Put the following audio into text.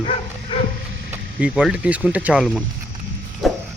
ఈ క్వాలిటీ తీసుకుంటే చాలు మనం.